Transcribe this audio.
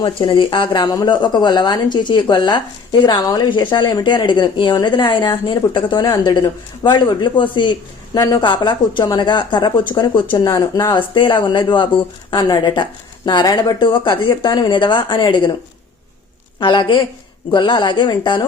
వచ్చినది. ఆ గ్రామంలో ఒక గొల్లవాని చూచి, గొల్ల, ఈ గ్రామంలో విశేషాలు ఏమిటి అని అడిగాను. ఏమున్నది నాయన, నేను పుట్టుకతోనే అంధుడును. వాళ్ళు ఒడ్లు పోసి నన్ను కాపలా కూర్చోమనగా కర్ర పుచ్చుకొని కూర్చున్నాను. నా అవస్థ ఇలా ఉన్నది బాబు అన్నాడట. నారాయణ భట్టు ఒక కథ చెప్తాను వినేదవా అని అడిగను. అలాగే గొల్ల, అలాగే వింటాను.